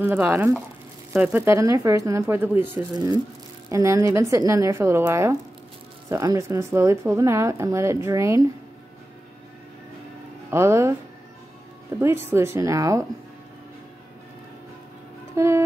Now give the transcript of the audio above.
In the bottom. So I put that in there first and then poured the bleach solution. And then they've been sitting in there for a little while. So I'm just going to slowly pull them out and let it drain all of the bleach solution out. Ta-da!